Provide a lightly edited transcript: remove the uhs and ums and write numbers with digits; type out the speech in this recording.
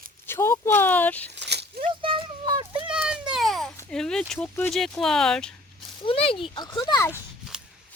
Çok var. 100 tane var değil mi anne? Evet, çok böcek var. Bu ne arkadaş?